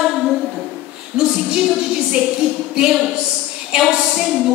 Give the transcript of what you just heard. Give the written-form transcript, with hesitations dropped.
O mundo, no sentido de dizer que Deus é o Senhor.